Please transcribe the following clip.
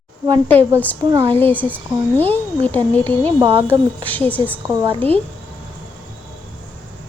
1 table spoon oil వేసేసుకొని వీటన్నిటిని బాగా మిక్స్ చేసేసుకోవాలి.